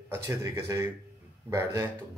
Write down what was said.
अच्छे तरीके से बैठ जाएँ। तो।